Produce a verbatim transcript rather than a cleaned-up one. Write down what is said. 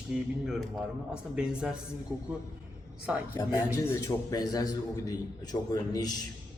Bilmiyorum var mı? Aslında benzersiz bir koku sanki Ya bence de çok benzersiz bir koku değil. Çok böyle niş.